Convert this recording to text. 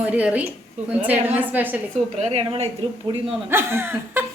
മോര് കറി കുഞ്ചേട്ടന് special. Super കറിയാണ് നമ്മളെ. ഇത്തിരി ഉപ്പുടി തോന്നണം.